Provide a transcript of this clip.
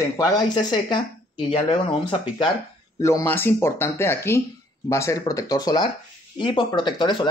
Se enjuaga y se seca y ya luego nos vamos a aplicar. Lo más importante aquí va a ser el protector solar. Y pues protectores solares.